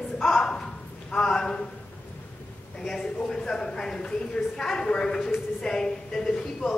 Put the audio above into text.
Up, I guess it opens up a kind of dangerous category, which is to say that the people